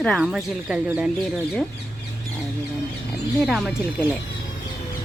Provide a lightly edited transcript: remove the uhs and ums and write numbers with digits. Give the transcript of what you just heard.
రామచిలుకలు చూడండి ఈరోజు. అదిగోండి, అన్నీ రామచిలుకలే.